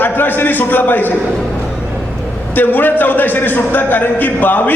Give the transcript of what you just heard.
1800 सुटला पाहिजे, ते मुळे 1400 सुटतं, कारण की 22.